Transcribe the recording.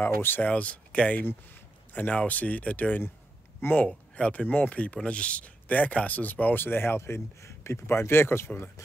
Or sales game, and now see they're doing more, helping more people, not just their customers, but also they're helping people buying vehicles from them.